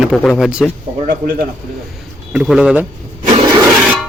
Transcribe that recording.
পকোড়া ভাজছে। পকোড়াটা খুলে দাও না, খুলে দাও। একটু খোলো দাদা।